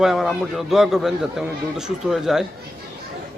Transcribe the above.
আমার আম্মুর জন্য দোয়া করবেন যাতে উনি দ্রুত সুস্থ হয়ে যায়।